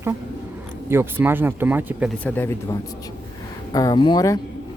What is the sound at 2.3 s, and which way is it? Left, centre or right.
Speech, centre.